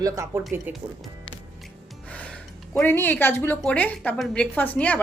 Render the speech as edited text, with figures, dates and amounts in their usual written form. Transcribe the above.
কাপড় পেতে করব, করে নিয়ে এই কাজগুলো করে তারপর ব্রেকফাস্ট নিয়ে আবার।